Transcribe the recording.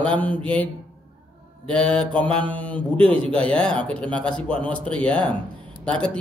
Salam Komang Bude juga ya. Oke, terima kasih buat Nostri ya. Tak.